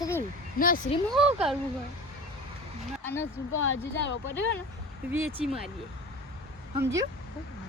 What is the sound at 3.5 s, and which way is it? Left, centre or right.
Speech, left.